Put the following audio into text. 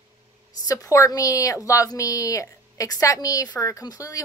Support me, love me, accept me for completely